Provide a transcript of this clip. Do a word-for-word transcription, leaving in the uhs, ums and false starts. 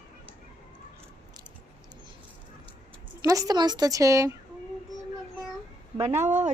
મસ્ત મસ્ત છે. બનાવો.